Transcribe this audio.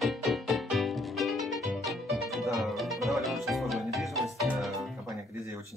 Да, продавали очень сложную недвижимость. Компания «Колизей» очень